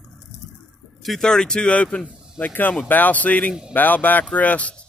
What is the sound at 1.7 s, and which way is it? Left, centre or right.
Speech, left.